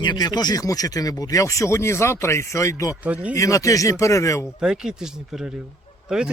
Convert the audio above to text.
Ні, то я теж їх мучити не буду. Я сьогодні і завтра, і все, йду. Та ні, І на тиждень перериву. Та який тиждень перерив? Та ви.